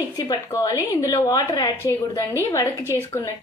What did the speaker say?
Mixie పట్టుకోవాలి. ఇందులో water add చేయకూడదండి. వడకి చేసుకున్నట్టు.